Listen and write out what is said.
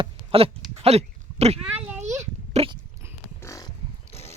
हले हले tree. Tree.